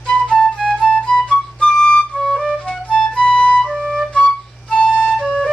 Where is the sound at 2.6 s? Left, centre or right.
Left.